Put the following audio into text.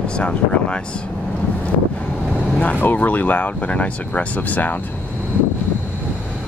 Sounds real nice. Not overly loud, but a nice aggressive sound.